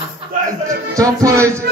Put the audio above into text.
Jumper.